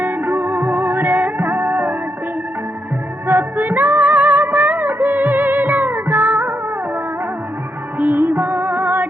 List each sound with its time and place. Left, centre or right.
0.0 s music: right
1.4 s music: right
3.2 s music: right
7.9 s music: right